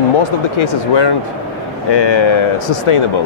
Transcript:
Most of the cases weren't sustainable.